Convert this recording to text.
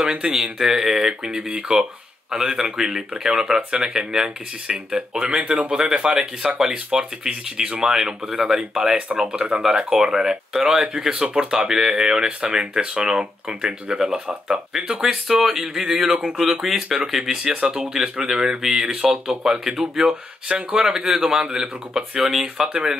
Assolutamente niente e quindi vi dico: andate tranquilli, perché è un'operazione che neanche si sente. Ovviamente non potrete fare chissà quali sforzi fisici disumani, non potrete andare in palestra, non potrete andare a correre, però è più che sopportabile e onestamente sono contento di averla fatta. Detto questo, il video io lo concludo qui, spero che vi sia stato utile, spero di avervi risolto qualche dubbio. Se ancora avete delle domande, delle preoccupazioni, fatemele.